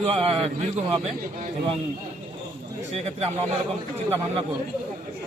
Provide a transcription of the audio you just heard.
দীর্ঘ হবে এবং সেক্ষেত্রে আমরা অন্যরকম চিন্তা ভাবনা করব।